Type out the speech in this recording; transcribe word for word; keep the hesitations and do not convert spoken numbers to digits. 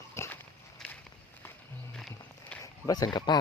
ว่าสันกับป้า